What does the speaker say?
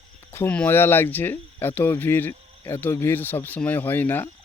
খুব মজা লাগছে, এত ভিড়, এত ভিড় সবসময় হয় না।